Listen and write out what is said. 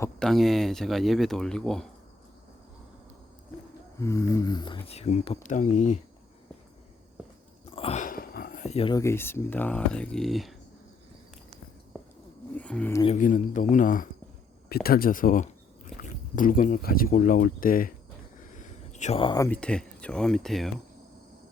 법당에 제가 예배도 올리고, 지금 법당이 여러 개 있습니다. 여기는 너무나 비탈져서 물건을 가지고 올라올 때 저 밑에요.